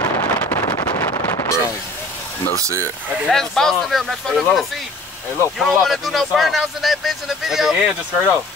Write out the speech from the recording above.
Bro. No shit. That's bossing them. That's fucking the seat. Hey, look, you don't want to do no burnouts in that bitch in the video? At the end, just straight up.